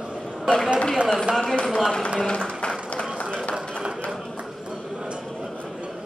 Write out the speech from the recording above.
Bedrije Lezaga iz Vladimira.